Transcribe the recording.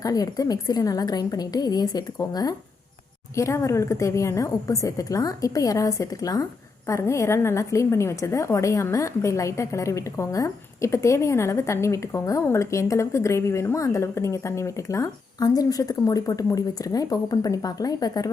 தக்காளி எடுத்து மிக்சியில் நல்லா கிரைண்ட் பண்ணிவிட்டு இதையும் சேர்த்துக்கோங்க. எறா வறுவலுக்கு தேவையான உப்பு சேர்த்துக்கலாம். இப்போ எறாவை சேர்த்துக்கலாம். பாருங்கள், இறால் நல்லா க்ளீன் பண்ணி வச்சதை உடையாமல் அப்படியே லைட்டாக கிளறி விட்டுக்கோங்க. இப்போ தேவையான அளவு தண்ணி விட்டுக்கோங்க. உங்களுக்கு எந்த அளவுக்கு கிரேவி வேணுமோ அந்த அளவுக்கு நீங்கள் தண்ணி விட்டுக்கலாம். 5 நிமிஷத்துக்கு மூடி போட்டு மூடி வச்சுருங்க. இப்போ ஓப்பன் பண்ணி பார்க்கலாம். இப்போ.